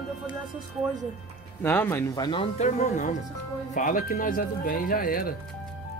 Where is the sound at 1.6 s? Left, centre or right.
Centre; by 5.3 s left.